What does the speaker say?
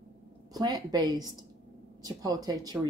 Plant-based Chipotle chorizo.